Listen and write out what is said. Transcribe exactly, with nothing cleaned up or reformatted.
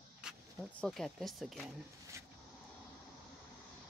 Let's look at this again.